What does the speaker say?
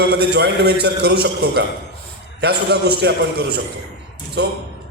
मध्ये joint venture करू शकतो का, ह्या सुद्धा गोष्टी आपण करू शकतो. सो.